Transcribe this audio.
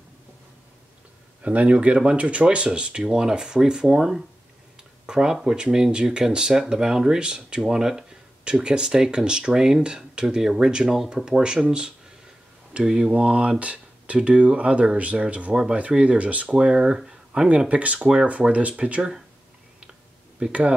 And then you'll get a bunch of choices. Do you want a freeform crop, which means you can set the boundaries? Do you want it to stay constrained to the original proportions? Do you want to do others? There's a 4x3, there's a square. I'm going to pick square for this picture because